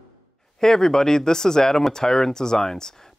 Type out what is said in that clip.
Hey everybody, this is Adam with Tyrant Designs.